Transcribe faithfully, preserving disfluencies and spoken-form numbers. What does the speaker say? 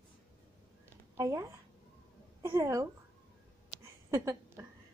Hiya? Hello?